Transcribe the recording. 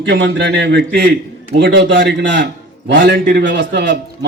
ముఖ్యమంత్రి అనే వ్యక్తి 1వ తారీఖున వాలంటీర్ వ్యవస్థ.